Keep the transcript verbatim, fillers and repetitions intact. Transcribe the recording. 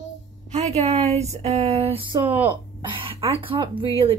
Hi guys, uh, so I can't really